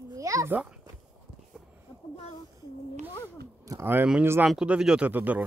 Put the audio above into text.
Нет. Да. А по дорожке мы не можем? А мы не знаем, куда ведет эта дорожка.